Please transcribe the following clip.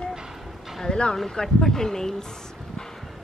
அதெல்லாம் அவனுக்கு கட் பண்ண நெயில்ஸ்.